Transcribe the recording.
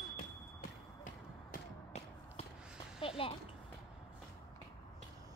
Wait, look.